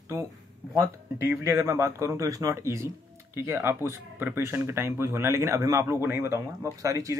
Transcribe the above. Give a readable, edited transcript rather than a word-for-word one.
तो बहुत डीपली अगर मैं बात करूँ तो it's not easy, ठीक है। आप उस प्रिपरेशन के टाइम पर झोलना, लेकिन अभी मैं आप लोगों को नहीं बताऊंगा, मैं सारी चीज़ें।